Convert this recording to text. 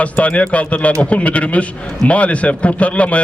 Hastaneye kaldırılan okul müdürümüz maalesef kurtarılamayarak.